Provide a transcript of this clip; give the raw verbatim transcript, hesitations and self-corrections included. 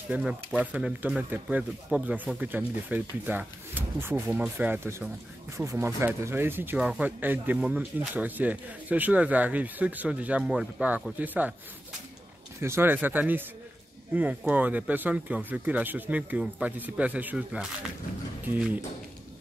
Même pour pouvoir faire même toi-même tes propres enfants que tu as envie de faire plus tard. Il faut vraiment faire attention. Il faut vraiment faire attention. Et si tu rencontres un démon, même une sorcière, ces choses arrivent. Ceux qui sont déjà morts ne peuvent pas raconter ça. Ce sont les satanistes ou encore des personnes qui ont vécu la chose, même qui ont participé à ces choses-là, qui